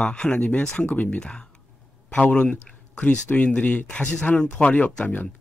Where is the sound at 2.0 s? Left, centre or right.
Left.